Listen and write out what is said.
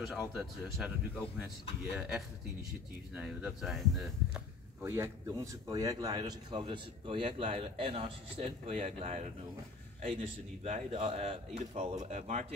Zoals altijd zijn er natuurlijk ook mensen die echt het initiatief nemen. Dat zijn onze projectleiders. Ik geloof dat ze het projectleider en assistent projectleider noemen. Eén is er niet bij, in ieder geval Martin.